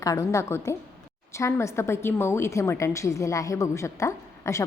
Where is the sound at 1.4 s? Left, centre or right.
Left.